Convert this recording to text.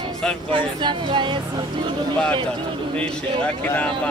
Safi kwa Yesu. Safi wa Yesu, tudumishe, Bata, tudumishe haki na amani.